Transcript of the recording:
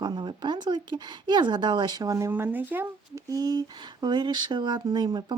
Силіконові пензлики. Я згадала, що вони в мене є, і вирішила ними.